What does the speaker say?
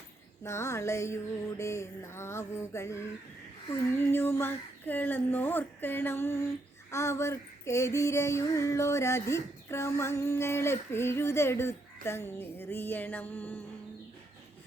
നാളെയുടെ നാവുകൾ കുഞ്ഞുമക്കളെന്നോർക്കണം. അവർക്കെതിരെയുള്ളൊരതിക്രമങ്ങളെ പിഴുതെടുത്തങ്ങെറിയണം.